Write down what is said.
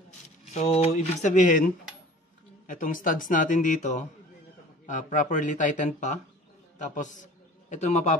So, ibig sabihin, itong studs natin dito, properly tightened pa. Tapos, ito.